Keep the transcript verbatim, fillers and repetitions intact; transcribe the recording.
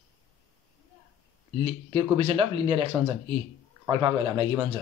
के coefficient of linear expansion E अल्फाको value हामीलाई given छ।